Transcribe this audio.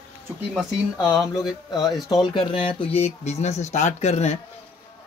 चूँकि मशीन हम लोग इंस्टॉल कर रहे हैं तो ये एक बिजनेस स्टार्ट कर रहे हैं।